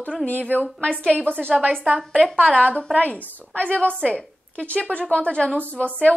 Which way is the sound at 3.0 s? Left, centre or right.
Left.